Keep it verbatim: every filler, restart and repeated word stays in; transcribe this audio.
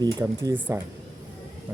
กรรมที่ใส่